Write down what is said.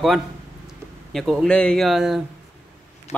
Con nhà cụ ông Lê.